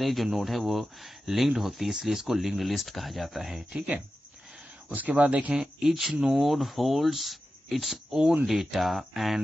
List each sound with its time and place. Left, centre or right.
0.0 s speech: centre
3.7 s speech: right
5.6 s speech: centre
8.1 s speech: centre
8.5 s speech: centre